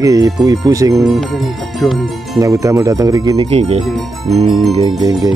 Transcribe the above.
Iki ibu-ibu sing Sing kerja niku. Nyambut damel dateng mriki niki nggih. Nggih.